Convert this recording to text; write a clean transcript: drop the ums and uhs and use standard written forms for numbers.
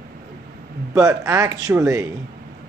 But actually,